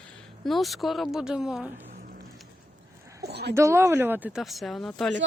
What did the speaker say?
Ну, скоро будемо доловлювати та все. Анатолій.